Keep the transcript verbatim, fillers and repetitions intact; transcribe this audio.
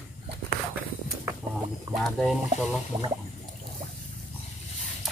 Nah, ada ini insyaallah banyak.